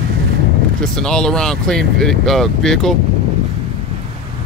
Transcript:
Just an all-around clean vehicle.